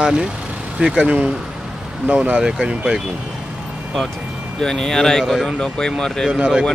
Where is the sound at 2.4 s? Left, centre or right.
Centre.